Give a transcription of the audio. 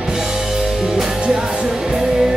We're just a